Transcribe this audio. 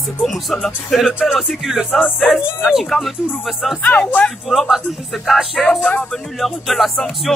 C'est comme ça là. Et le père aussi qui le sans cesse. La chica me trouve sans cesse. Ils pourront pas toujours se cacher. C'est revenu l'heure de la sanction.